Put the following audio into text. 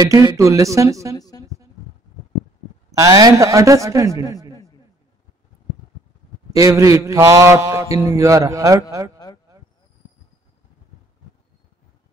Ready to listen and understand every thought in your heart.